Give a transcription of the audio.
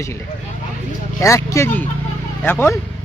ছিলে 1 কেজি, এখন?